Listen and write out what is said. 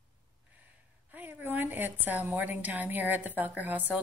Hi everyone, it's morning time here at the Felker household.